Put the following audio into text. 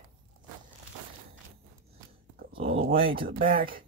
Goes all the way to the back.